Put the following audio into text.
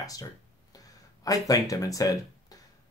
Bastard. I thanked him and said,